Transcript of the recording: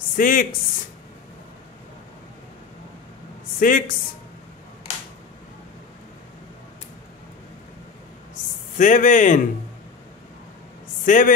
6 6 7 7.